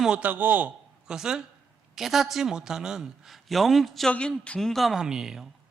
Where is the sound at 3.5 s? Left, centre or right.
Centre.